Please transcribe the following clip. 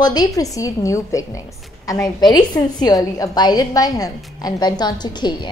For they precede new beginnings. And I very sincerely abided by him and went on to KEM.